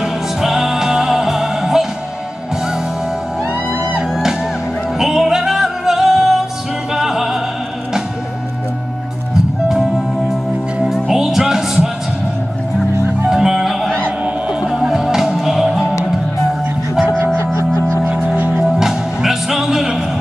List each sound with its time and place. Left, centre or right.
0.0 s music: centre
4.1 s music: centre
9.7 s music: centre
13.3 s music: centre
14.2 s music: centre
15.8 s music: left
18.0 s music: right
18.6 s music: centre